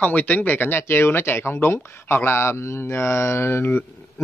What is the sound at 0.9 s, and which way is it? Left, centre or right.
Speech, left.